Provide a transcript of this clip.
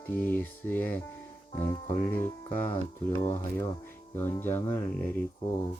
걸릴까 두려워하여 연장을 내리고.